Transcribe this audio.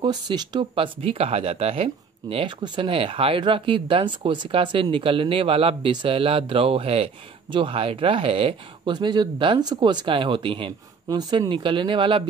को सिस्टोपस भी कहा जाता है। नेक्स्ट क्वेश्चन है, हाइड्रा की दंश कोशिका से निकलने वाला विषैला द्रव है। जो हाइड्रा है उसमें जो दंश कोशिकाएं होती हैं उनसे निकलने वाला